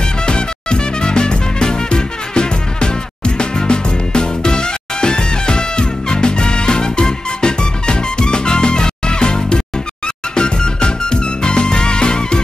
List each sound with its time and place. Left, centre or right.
0.2 s music: left